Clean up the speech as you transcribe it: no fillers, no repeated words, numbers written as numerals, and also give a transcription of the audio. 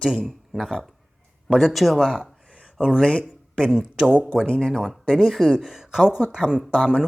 จริงนะครับ บอยเชื่อว่า เละเป็นโจ๊กกว่านี้แน่นอน แต่นี่คือเขาก็ทำตามอนุ